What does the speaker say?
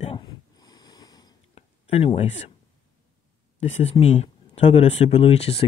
Anyways, this is me, Togo the Super Luigi.